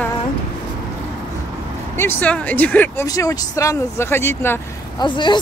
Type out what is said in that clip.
И все. И теперь вообще очень странно заходить на АЗС.